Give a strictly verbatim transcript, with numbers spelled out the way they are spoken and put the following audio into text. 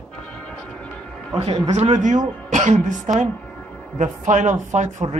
Okay, invisible with you. This time, the final fight for.